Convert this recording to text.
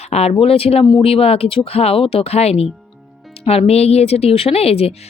আর বলেছিলাম মুড়ি বা কিছু খাও, তো খায়নি। আর মেয়ে গিয়েছে টিউশনে, এই যে।